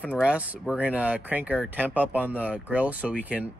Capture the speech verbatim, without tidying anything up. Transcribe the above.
And rest, we're gonna crank our temp up on the grill so we can